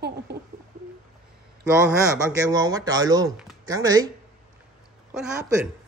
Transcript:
Ngon ha, băng keo ngon quá trời luôn. Cắn đi. What happened?